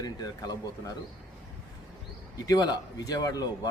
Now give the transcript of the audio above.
ఎన్టీఆర్ కలవబోతున్నారు. ఇటీవల విజయవాడలో.